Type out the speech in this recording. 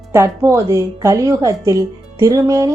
தற்போது கலியுகத்தில் திருமேனி.